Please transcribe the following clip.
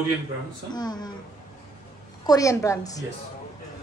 Korean brands. Korean brands. Yes.